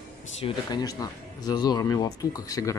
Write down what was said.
Все это, конечно, зазорами во втулках сыграет.